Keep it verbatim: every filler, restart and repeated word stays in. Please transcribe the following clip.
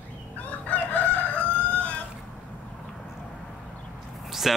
Seven.